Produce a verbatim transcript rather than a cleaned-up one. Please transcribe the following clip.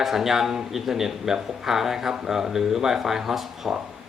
สัญญาณอินเทอร์เน็ตแบบพกพาได้ครับเอ่อหรือ Wi-Fi Hotspot.